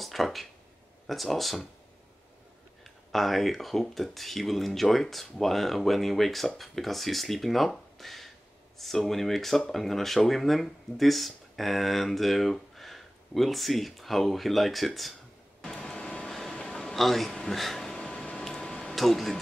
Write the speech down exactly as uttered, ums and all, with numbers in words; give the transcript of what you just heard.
Truck. That's awesome. I hope that he will enjoy it when he wakes up, because he's sleeping now. So when he wakes up, I'm gonna show him them this, and uh, we'll see how he likes it. I'm totally